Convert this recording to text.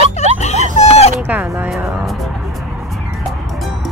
시간이가 안 와요.